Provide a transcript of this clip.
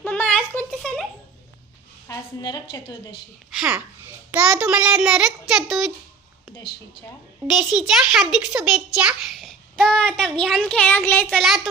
Mamma, आज कोणते सण आहे? आज नरक चतुर्दशी. हा, तर तुम्हाला नरक दशीच्या देशीच्या हार्दिक शुभेच्छा. तर आता विहान खेळायला लागलाय, चला.